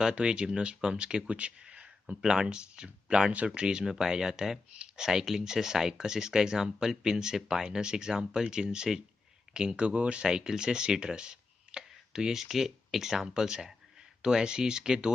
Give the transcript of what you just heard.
तो ये जिम्नोस्पर्म्स के कुछ प्लांट्स और ट्रीज में पाया जाता है। साइकिलिंग से साइकस इसका एग्जाम्पल, पिन से पाइनस एग्जाम्पल, जिन से गिंकगो और साइकिल से सिट्रस। तो ये इसके एग्जाम्पल्स है। तो ऐसी इसके दो।